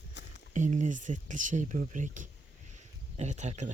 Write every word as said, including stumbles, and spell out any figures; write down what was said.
En lezzetli şey böbrek. Evet arkadaşlar.